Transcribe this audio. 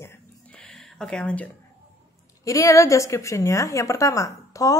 Oke, lanjut. Jadi ini adalah description-nya. Yang pertama, tall.